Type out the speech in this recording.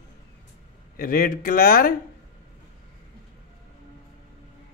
Red colour.